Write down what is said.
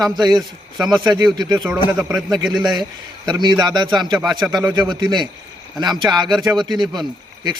आमचं हे समस्या जी होती ते सोडवण्याचा प्रयत्न केलेला आहे. तर मी दादाचा आमच्या बादशाह तलावच्या वतीने आणि आमच्या आगरच्या वतीने पण एक.